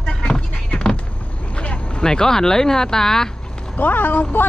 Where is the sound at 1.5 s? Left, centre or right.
Left.